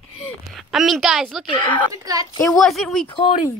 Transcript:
I mean, guys, look at it. It wasn't recording.